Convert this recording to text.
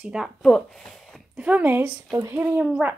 See that, but the film is Bohemian Rhapsody.